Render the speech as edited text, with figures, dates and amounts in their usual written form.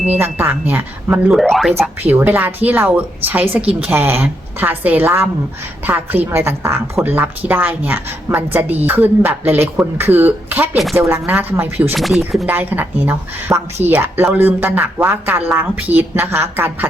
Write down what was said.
มีต่างๆ เนี่ยมันหลุดออกไปจากผิว เวลาที่เราใช้สกินแคร์ทาเซรั่มทาครีมอะไรต่างๆ ผลลัพธ์ที่ได้เนี่ย มันจะดีขึ้นแบบหลายๆคนคือแค่เปลี่ยนเจลล้างหน้าทำไมผิวฉันดีขึ้นได้ขนาดนี้เนาะบางทีอะเราลืมตระหนักว่าการล้างพิษนะคะ การผลัด